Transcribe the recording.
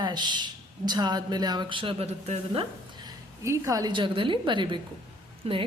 Dash. ಝ ಆದಮೇಲೆ ಯಾವ ಅಕ್ಷರ ಬರುತ್ತೆ, ಅದನ್ನು ಈ ಖಾಲಿ ಜಾಗದಲ್ಲಿ ಬರಿಬೇಕು. ನೆಕ್ಸ್ಟ್.